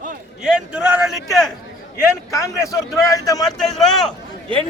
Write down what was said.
ಏನ್ ದುರಾಡಳಿಕೆ, ಏನ್ ಕಾಂಗ್ರೆಸ್ ಅವ್ರು ದುರಾಡಳಿತ ಮಾಡ್ತಾ ಇದ್ರು.